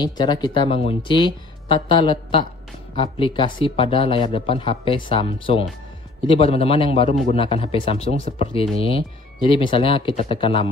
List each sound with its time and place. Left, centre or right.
0.0 s speech: centre